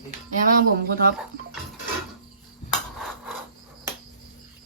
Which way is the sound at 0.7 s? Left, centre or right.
Right.